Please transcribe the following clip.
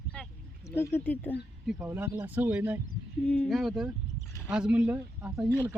बघ तिथं. टिकावं लागला, सवय नाही. काय होतं, आज म्हणलं आता येईल का?